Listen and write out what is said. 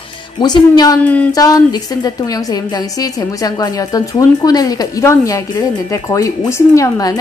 50년 전 닉슨 대통령 재임 당시 재무장관이었던 존 코넬리가 이런 이야기를 했는데 거의 50년 만에